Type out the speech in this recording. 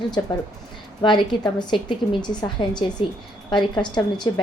చెప్పరు. వారికి తమ శక్తికి మించి సహాయం చేసి వారి కష్టం నుంచి.